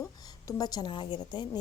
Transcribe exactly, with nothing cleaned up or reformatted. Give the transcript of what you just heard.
ತುಂಬ ಚೆನ್ನಾಗಿರುತ್ತೆ.